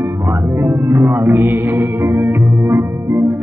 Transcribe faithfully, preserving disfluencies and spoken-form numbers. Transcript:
මල මගේ.